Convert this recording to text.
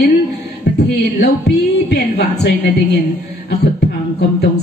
Pathen loupi pen vahchoina dingin akhut phang kom tong.